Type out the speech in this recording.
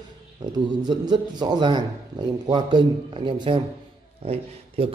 Đấy, tôi hướng dẫn rất rõ ràng, anh em qua kênh anh em xem. Đấy, thì.